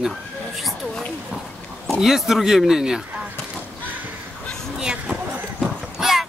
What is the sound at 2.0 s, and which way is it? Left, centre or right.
Speech, centre.